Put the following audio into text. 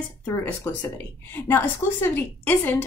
Through exclusivity. Now, exclusivity isn't